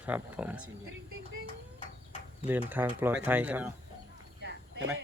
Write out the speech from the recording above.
ครับผม สี่เหลี่ยม เดินทางปลอดภัยครับ ใช่ไหม